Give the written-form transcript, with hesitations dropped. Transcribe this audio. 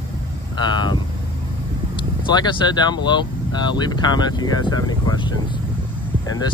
So like I said, down below, leave a comment if you guys have any questions. And this